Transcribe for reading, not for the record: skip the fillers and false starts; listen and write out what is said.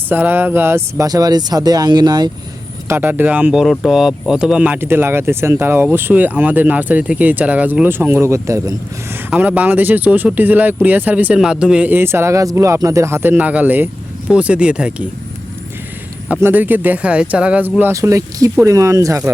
চারা গাছ বাসাবাড়ির ছাদে, আঙ্গিনায়, কাটা ড্রাম, বড় টব অথবা মাটিতে লাগাতে চান, তারা অবশ্যই আমাদের নার্সারি থেকে এই চারা গাছগুলো সংগ্রহ করতে পারবেন। আমরা বাংলাদেশের 64 জেলায় কুরিয়ার সার্ভিসের মাধ্যমে এই চারা গাছগুলো আপনাদের হাতের নাগালে পৌঁছে দিয়ে থাকি। আপনাদেরকে দেখায় চারা গাছগুলো আসলে কি পরিমাণ ঝাঁকড়া।